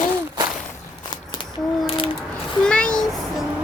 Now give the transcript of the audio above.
สวยไม่ส